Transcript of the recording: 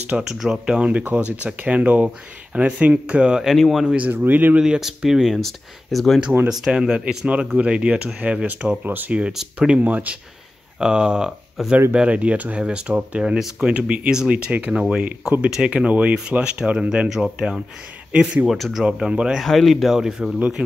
Start to drop down because it's a candle. And I think anyone who is really, really experienced is going to understand that it's not a good idea to have your stop loss here. It's pretty much a very bad idea to have your stop there, and it's going to be easily taken away. It could be taken away, flushed out, and then drop down if you were to drop down. But I highly doubt if you're looking